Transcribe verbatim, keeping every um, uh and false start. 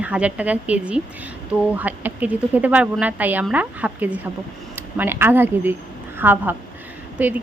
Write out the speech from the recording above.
হাজার টাকা কেজি। তো এক কেজি তো খেতে পারবো না, তাই আমরা হাফ কেজি খাবো, মানে আধা KG, half half. তো এদিকে।